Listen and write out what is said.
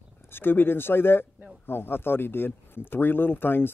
Scooby didn't say that? No. Oh, I thought he did. Three little things.